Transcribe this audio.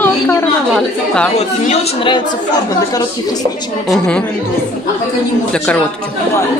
Карнавал. Так. Вот, и мне очень нравится форма для коротких ресничек. Рекомендую. Для коротких.